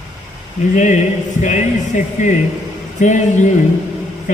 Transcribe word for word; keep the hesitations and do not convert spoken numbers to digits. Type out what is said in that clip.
म्हणजे चाळीस टक्के कर देऊन.